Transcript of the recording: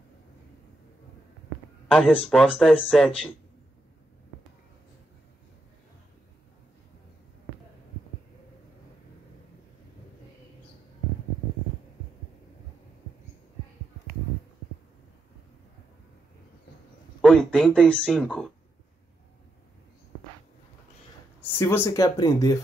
A resposta é 7. 85. Se você quer aprender